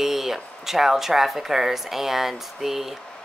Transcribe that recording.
The child traffickers and the